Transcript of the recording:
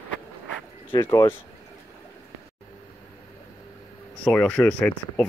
Cheers, guys. Sorry, I should have said,